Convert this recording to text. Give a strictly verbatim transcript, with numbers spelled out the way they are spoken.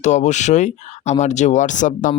তো অবশ্যই আমার যে হোয়াটসঅ্যাপ নাম্বার।